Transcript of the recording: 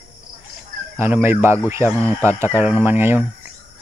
Ano, may bago siyang patakaran naman ngayon.